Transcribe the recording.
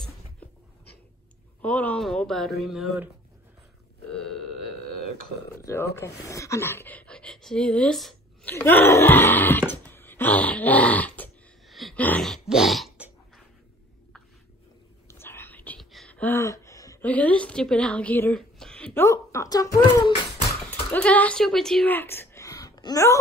Hold on, low battery mode. Close. Okay, I'm back. See this? None of that! None of that! None of that! Sorry, I'm itchy. Look at this stupid alligator. Nope, not time for him. Look at that stupid T-Rex. No!